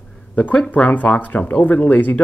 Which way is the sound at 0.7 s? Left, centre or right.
Left.